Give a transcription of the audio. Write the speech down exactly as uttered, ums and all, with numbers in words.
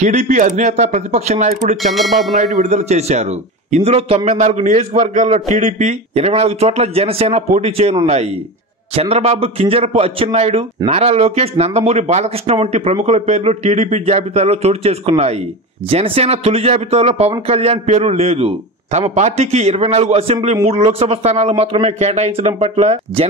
TDP అధినేత ప్రతిపక్ష నాయకుడు చంద్రబాబు నాయుడు విడుదల చేశారు. ఇందులో తొంభై నాలుగు నియోజకవర్గాల్లో టీడీపీ, ఇరవై నాలుగు చోట్ల జనసేన పోటీ చేయనున్నాయి. చంద్రబాబు, కింజరపు అచ్చెన్నాయుడు, నారా లోకేష్, నందమూరి బాలకృష్ణ వంటి ప్రముఖుల పేర్లు టీడీపీ జాబితాలో చోటు చేసుకున్నాయి. జనసేన తొలి జాబితాలో పవన్ కళ్యాణ్ పేరు లేదు. తమ పార్టీకి ఇరవై నాలుగు అసెంబ్లీ, మూడు లోక్సభ స్థానాలు మాత్రమే కేటాయించడం పట్ల జన